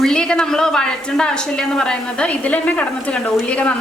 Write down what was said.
ഉള്ളിയൊക്കെ നമ്മൾ വഴറ്റേണ്ട ആവശ്യമില്ല എന്ന് പറയുന്നത് ഇതിൽ തന്നെ കടന്നിട്ട് കണ്ടോ ഉള്ളിയൊക്കെ.